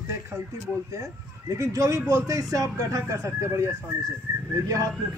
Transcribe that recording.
हैं, खंती बोलते हैं, लेकिन जो भी बोलते हैं इससे आप गड्ढा कर सकते हैं बड़ी आसानी से। ये हाथ में।